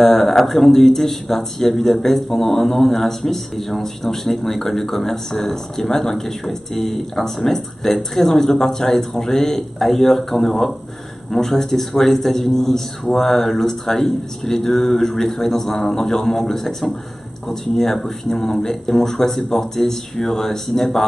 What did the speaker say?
Après mon DUT, je suis parti à Budapest pendant un an en Erasmus et j'ai ensuite enchaîné avec mon école de commerce Skema dans laquelle je suis resté un semestre. J'avais très envie de repartir à l'étranger, ailleurs qu'en Europe. Mon choix c'était soit les États-Unis, soit l'Australie, parce que les deux, je voulais travailler dans un environnement anglo-saxon, continuer à peaufiner mon anglais. Et mon choix s'est porté sur Sydney par